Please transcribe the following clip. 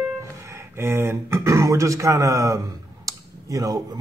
And we're just kind of, you know,